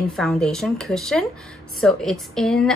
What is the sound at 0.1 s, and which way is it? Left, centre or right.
A woman's voice, centre.